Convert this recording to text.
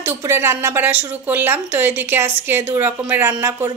দুপুরে রান্না বাড়া শুরু করলাম। তো এদিকে আজকে দু রকমের রান্না করব।